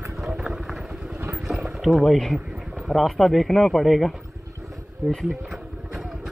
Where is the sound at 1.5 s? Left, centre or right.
Centre.